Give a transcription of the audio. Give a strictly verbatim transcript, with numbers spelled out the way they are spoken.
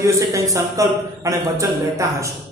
દિવસે કંઈ સંકલ્પ અને વચન લેતા હશો.